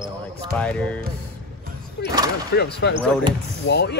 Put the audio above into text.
Like spiders, Yeah, rodents. Wall, yeah.